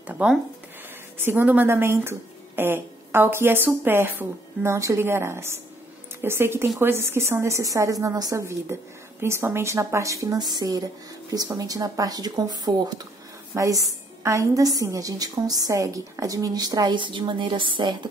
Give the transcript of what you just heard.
Tá bom? Segundo mandamento é: ao que é supérfluo, não te ligarás. Eu sei que tem coisas que são necessárias na nossa vida, principalmente na parte financeira, principalmente na parte de conforto, mas ainda assim a gente consegue administrar isso de maneira certa.